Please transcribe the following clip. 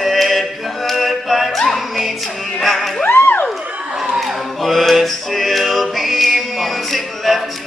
Said goodbye to me tonight, there would still be music left.